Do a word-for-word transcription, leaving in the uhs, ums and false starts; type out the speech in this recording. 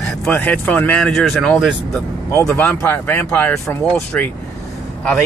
Hedge fund managers and all this, the, all the vampire, vampires from Wall Street, how they